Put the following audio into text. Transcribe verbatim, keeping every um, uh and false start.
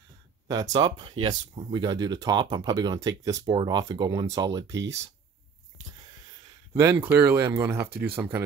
That's up. Yes, we gotta do the top. I'm probably gonna take this board off and go one solid piece. Then clearly I'm gonna have to do some kind of